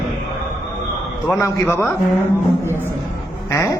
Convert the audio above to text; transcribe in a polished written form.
তোমার নাম কি বাবা? হ্যাঁ।